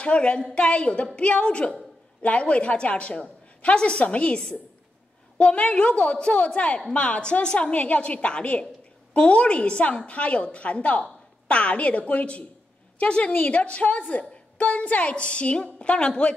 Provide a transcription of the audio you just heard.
车人该有的标准来为他驾车。他是什么意思？我们如果坐在马车上面要去打猎，古礼上他有谈到打猎的规矩，就是你的车子跟在禽，当然不会。